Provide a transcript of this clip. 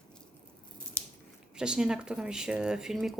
Wcześniej na którymś filmiku